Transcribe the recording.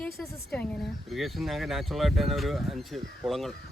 Irrigation system എങ്ങനെയാണ്? Irrigation ഞങ്ങൾക്ക് നാച്ചുറലായിട്ട് തന്നെ ഒരു 5 കുളങ്ങൾ.